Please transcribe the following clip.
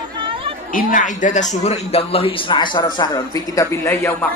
Inna iddatash syuhur indallahi isna asyara syahran fi kitabillahi yauma.